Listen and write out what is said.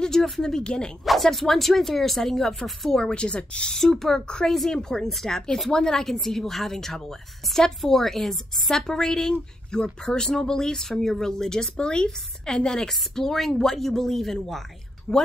To do it from the beginning. Steps 1, 2, and 3 are setting you up for 4, which is a super crazy important step. It's one that I can see people having trouble with. Step 4 is separating your personal beliefs from your religious beliefs and then exploring what you believe and why. What